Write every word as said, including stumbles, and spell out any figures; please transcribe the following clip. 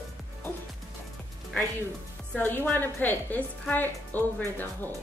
Are you, so you wanna put this part over the hole.